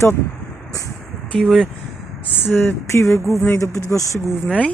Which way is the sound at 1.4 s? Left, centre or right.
Centre.